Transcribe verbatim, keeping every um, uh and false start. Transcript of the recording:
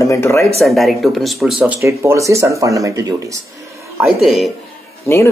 Fundamental rights and directive principles of state policies and fundamental duties. అయితే నేను.